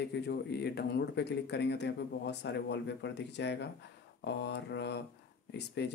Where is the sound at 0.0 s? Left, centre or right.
Left.